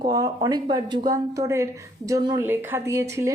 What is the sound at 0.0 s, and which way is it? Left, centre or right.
A woman's voice, centre.